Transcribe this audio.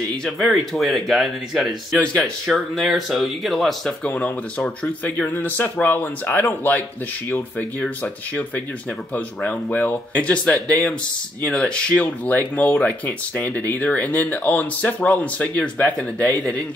He's a very toyetic guy, and then he's got his, you know, he's got his shirt in there, so you get a lot of stuff going on with this R-Truth figure. And then the Seth Rollins, I don't like the Shield figures. Like, the Shield figures never pose around well. And just that damn, you know, that Shield leg mold, I can't stand it either. And then on Seth Rollins figures back in the day, they didn't